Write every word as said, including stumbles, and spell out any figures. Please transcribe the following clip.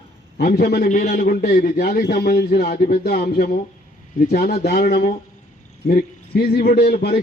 అంశమని మీరు అనుకుంటే ఇది జాతికి సంబంధించిన అతిపెద్ద అంశము. ఇది చాలా దారుణము. మీరు సీసీ ఫుటేజ్ పరీక్ష.